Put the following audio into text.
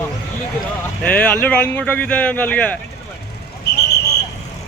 ಏ, ಅಲ್ಲಿ ಬಂದ್ಬಿಟ್ಟೋಗಿದೆ ನಾನು ಅಲ್ಲಿಗೆ.